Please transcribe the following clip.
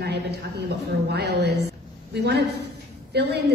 I have been talking about for a while is we want to fill in.